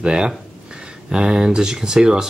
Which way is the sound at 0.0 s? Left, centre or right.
Centre.